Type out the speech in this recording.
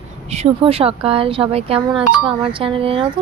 শুভ সকাল, সবাই কেমন আছো? আমার চ্যানেলে নতুন।